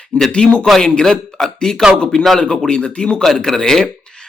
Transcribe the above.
இந்த திமுக என்கிற திகாவுக்கு பின்னால் இருக்கக்கூடிய இந்த திமுக இருக்கிறதே,